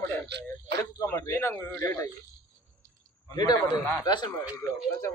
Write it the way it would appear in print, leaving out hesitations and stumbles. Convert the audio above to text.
ಅಡೆ ಕುತ್ಕೊಂಡ್ಬಿಡ್ರಿ.